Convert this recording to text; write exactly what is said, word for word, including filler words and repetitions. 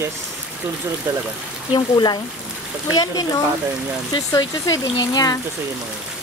Yes, sunod-sunod talaga. Yung kulay. Pag O, yan din, oh. Pattern yan. Chusoy, chusoy din yan niya. Chusoy yung mga yan.